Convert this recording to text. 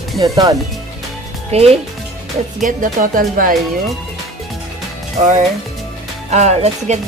Newton. Okay, let's get the total value, or let's get